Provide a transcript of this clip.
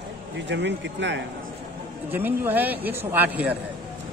जी, जमीन कितना है? जमीन जो है 108 हेयर है।